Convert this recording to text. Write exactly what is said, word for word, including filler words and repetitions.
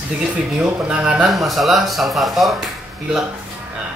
Sedikit video penanganan masalah salvator pilek. Nah,